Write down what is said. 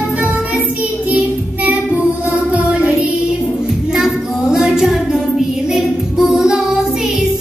На світі не було кольорів, навколо чорно-білим було все.